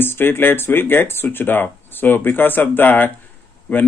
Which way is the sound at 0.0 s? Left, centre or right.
Left.